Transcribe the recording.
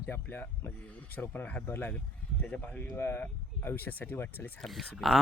ते आपल्या म्हणजे वृक्षारोपणाला हातभार लागेल, त्याच्या भावी आयुष्यासाठी वाटचालीस हार्दिक शुभेच्छा.